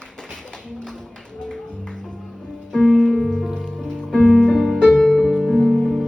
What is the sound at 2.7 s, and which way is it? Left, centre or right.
Music, left.